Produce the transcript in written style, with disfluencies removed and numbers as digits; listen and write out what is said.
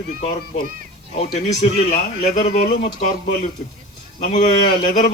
Cork ball. ಅವು tennis ಇರಲಿಲ್ಲ, leather Balu ಮತ್ತು ಕಾರ್ಕ್ ಬಾಲ್ ಇರ್ತಿತ್ತು ನಮಗೆ ಲೆದರ್.